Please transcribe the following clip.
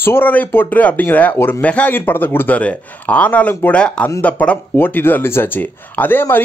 சூரரை போற்று அப்படிங்கிற ஒரு மெகா ஹிட் படத்தை கொடுத்தாரு. ஆனாலும் கூட அந்த படம் ஓடிடி தான் ரிலீஸ் ஆச்சு. அதே மாதிரி.